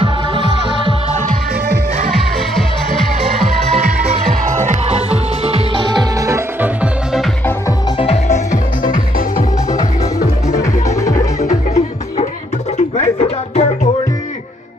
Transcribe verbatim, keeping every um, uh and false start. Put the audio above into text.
मैं सजा के भोली।